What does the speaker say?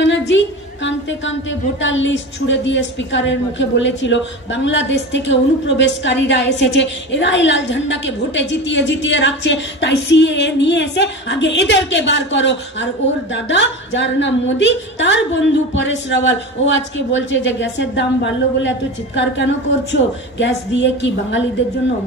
ব্যানার্জি কানতে কানতে voter list ছুড়ে দিয়ে স্পিকারের মুখে বলেছিল, বাংলাদেশ থেকে অনুপ্রবেশকারীরা এসেছে, এরাই লাল ঝান্ডাকে ভোটে জিতিয়ে জিতিয়ে রাখছে, তাই সিএএ নিয়ে এসে আগে এদেরকে বার করো। আর ওর দাদা যার নাম মোদি, তার বন্ধু পরেশ রাওয়াল, ও আজকে বলছে যে গ্যাসের দাম বাড়লো বলে এত চিৎকার কেন করছো, গ্যাস দিয়ে কি বাঙালিদের জন্য